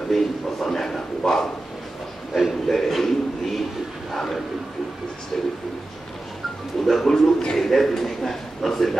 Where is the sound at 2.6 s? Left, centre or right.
Centre.